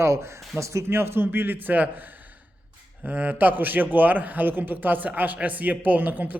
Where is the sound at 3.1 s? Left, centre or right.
Right.